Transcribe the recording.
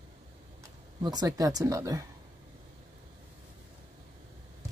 Looks like that's another.